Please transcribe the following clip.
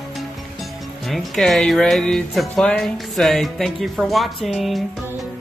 Okay, you ready to play? Say thank you for watching.